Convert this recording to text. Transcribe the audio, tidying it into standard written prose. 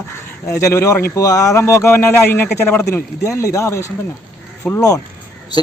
ചിലവർ ഉറങ്ങിപ്പോവുക, ആ സംഭവമൊക്കെ വന്നാൽ ലാഗിങ്ങൊക്കെ ചില പടത്തിന്. ഇതല്ല, ഇത് ആവേശം തന്നെ, ഫുൾ ഓൺ.